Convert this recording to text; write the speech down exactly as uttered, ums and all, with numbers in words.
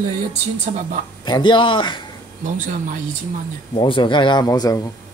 你一千七百八，平啲啦。網上賣二千蚊嘅。網上梗係啦，網上。